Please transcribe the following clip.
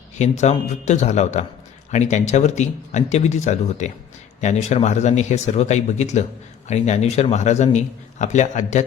यांचा मृत्यू झाला होता आणि त्यांच्यावरती अंत्यविधी चालू होते. ज्ञानेश्वर महाराजांनी हे सर्व काही बघितलं आणि ज्ञानेश्वर महाराजांनी आपल्या अध्यात्मिक.